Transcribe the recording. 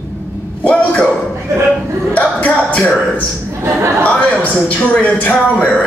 Welcome, Epcotarians. I am Centurion Talmary.